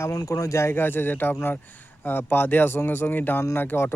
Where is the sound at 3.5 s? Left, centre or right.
Left.